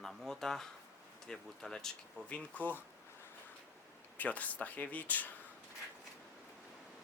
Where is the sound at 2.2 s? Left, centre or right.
Centre.